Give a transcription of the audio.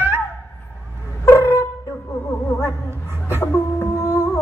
รถด่วนขบ